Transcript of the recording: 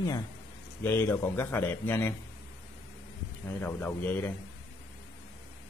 Nha. Dây đồ còn rất là đẹp nha anh em. Đây đầu dây đây.